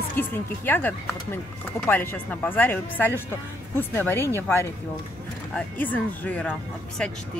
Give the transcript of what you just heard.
Из кисленьких ягод, вот мы покупали сейчас на базаре, вы писали, что вкусное варенье варит его из инжира, вот 54.